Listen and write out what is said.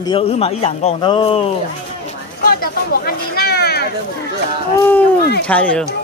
Ntiav wb mas ib yam nkaus ntag. Ntshai li.